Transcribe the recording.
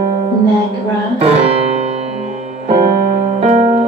Negra.